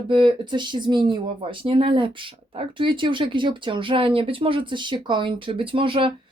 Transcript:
Żeby coś się zmieniło właśnie na lepsze, tak? Czujecie już jakieś obciążenie, być może coś się kończy, być może